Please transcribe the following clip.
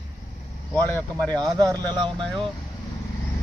వాళ్ళ యొక్క మరి ఆధార్లు ఎలా ఉన్నాయో.